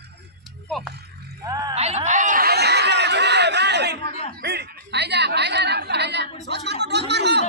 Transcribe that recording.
ଖାଇଯା, ଖାଇଯା, ଖାଇଯା।